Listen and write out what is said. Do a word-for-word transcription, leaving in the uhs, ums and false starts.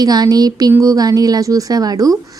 కానీ పింగు కానీ ఇలా చూసేవాడు.